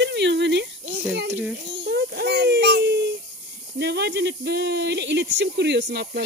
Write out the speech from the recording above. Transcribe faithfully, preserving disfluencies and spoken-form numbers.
Sevdirmiyor hani. Sevdiriyor. Bak ay. Ne var Cennet, böyle iletişim kuruyorsun atlarla.